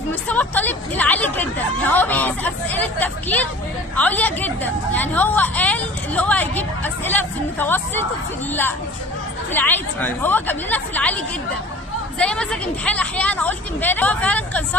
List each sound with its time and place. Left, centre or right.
0.1 s a woman's voice: centre
9.5 s a woman's voice: centre